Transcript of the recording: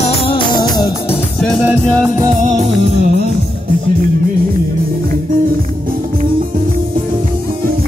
Seven yardan kesilir mi?